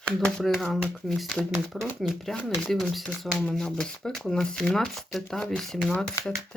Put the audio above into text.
Добрий ранок, місто Дніпро, Дніпряни. Дивимося з вами на безпеку на 17 та 18.